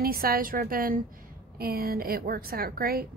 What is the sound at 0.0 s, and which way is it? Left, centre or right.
A woman's voice, right.